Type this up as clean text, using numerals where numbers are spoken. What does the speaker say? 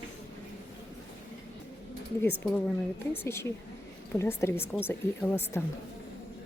2500, поліестер, віскоза і еластан.